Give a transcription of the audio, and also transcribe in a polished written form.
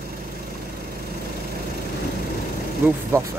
Luftwaffe.